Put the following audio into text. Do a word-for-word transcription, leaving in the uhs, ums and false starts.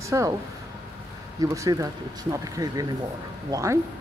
Itself, you will see that it's not a cave anymore. Why?